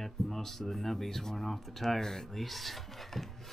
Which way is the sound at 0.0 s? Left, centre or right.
Centre.